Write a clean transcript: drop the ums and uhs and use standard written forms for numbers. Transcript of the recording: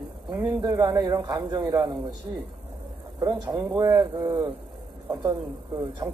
국민들 간의 이런 감정이라는 것이 그런 정부의 그 어떤 그 정.